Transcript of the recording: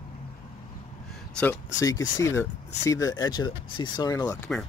So you can see the edge of the, see Serena, look, come here.